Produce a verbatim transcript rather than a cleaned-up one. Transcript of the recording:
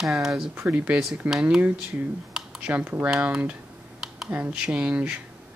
Has a pretty basic menu to jump around and change.